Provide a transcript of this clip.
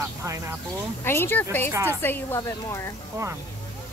Pineapple. I need your face to say you love it more. Hold on.